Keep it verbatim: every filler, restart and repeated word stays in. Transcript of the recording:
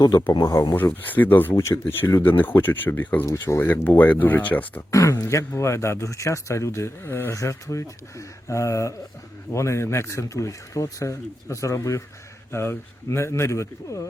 Хто допомагав? Може, слід озвучити, чи люди не хочуть, щоб їх озвучували, як буває дуже А. часто. Як буває, да, дуже часто люди е, жертвують, е, вони не акцентують, хто це зробив, е, не, не люблять.